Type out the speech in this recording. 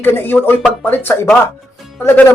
Ka niya iwan o ipagpalit sa iba. Talaga.